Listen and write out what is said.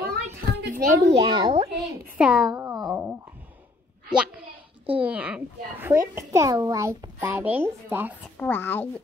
Video. So, yeah. And click the like button, subscribe.